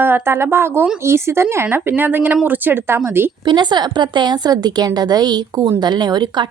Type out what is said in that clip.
തലഭാഗവും easy തന്നെയാണ്. പിന്നെ അതിങ്ങനെ മുറിച്ചെടുത്താൽ മതി. പിന്നെ പ്രത്യേകം ശ്രദ്ധിക്കേണ്ടത് ഈ കൂന്തലിനെ ഒരു